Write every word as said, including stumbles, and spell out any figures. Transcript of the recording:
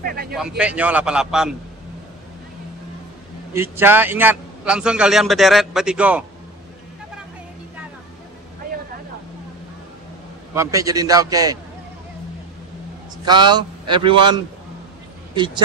Wampeknya lapan lapan. Ica ingat langsung kalian berderet bertiga. Wampek jadi indah, okey. Carl, everyone. Ica.